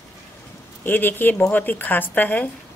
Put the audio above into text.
ये देखिए बहुत ही खास्ता है।